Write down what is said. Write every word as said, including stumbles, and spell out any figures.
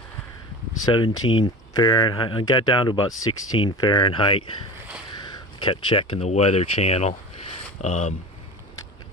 seventeen Fahrenheit. I got down to about sixteen Fahrenheit. Kept checking the weather channel. Um,